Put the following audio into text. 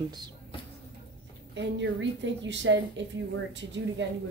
In your rethink, you said if you were to do it again, you would.